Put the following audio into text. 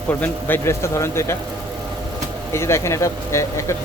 করবেন। ভাই ড্রেসটা ধরেন তো এটা, এই যে দেখেন এটা একটা।